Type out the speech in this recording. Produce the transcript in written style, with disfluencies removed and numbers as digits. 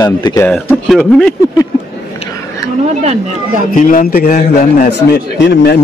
ෆින්ලන්තේ කෑම. ශෝභනී. මොනවද දන්නේ නැහැ. ෆින්ලන්තේ කෑම දන්නේ නැහැ. මේ තියෙන.